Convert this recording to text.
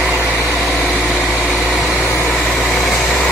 (no speech)